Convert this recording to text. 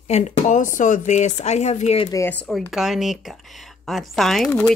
And also this, I have here this organic thyme, which